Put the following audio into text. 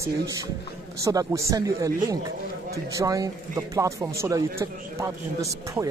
So that we send you a link to join the platform so that you take part in this prayer.